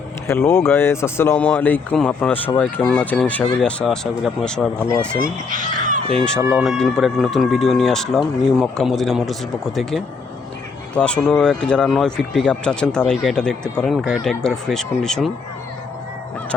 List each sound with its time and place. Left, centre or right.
0.3 s speech: centre
5.2 s speech: right
6.2 s speech: centre